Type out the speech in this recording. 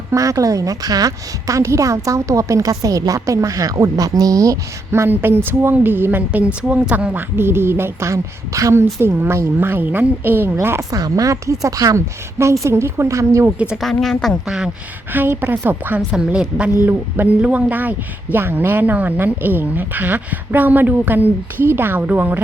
มากๆเลยนะคะ การที่ดาวเจ้าตัวเป็นเกษตรและเป็นมหาอุดแบบนี้ มันเป็นช่วงดีมันเป็นช่วงจังหวะดีๆ ในการทำสิ่งใหม่ ๆ นั่นเองและสามารถที่จะทำในสิ่งที่คุณทำอยู่กิจการงานต่างๆ ให้ประสบความสำเร็จบรรลุบรรล่วงได้อย่างแน่นอนนั่นเองนะคะ เรามาดูกันที่ดาวดวง